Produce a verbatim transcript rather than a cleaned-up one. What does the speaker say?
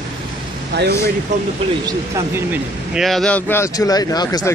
I already phoned the police. They'll come in a minute. Yeah, well, it's too late now because they're.